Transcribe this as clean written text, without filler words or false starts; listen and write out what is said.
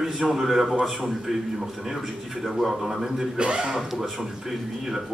Révision de l'élaboration du PLUI Mortainais, l'objectif est d'avoir dans la même délibération l'approbation du PLUI et